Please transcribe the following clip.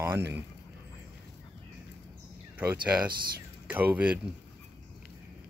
On and protests, COVID.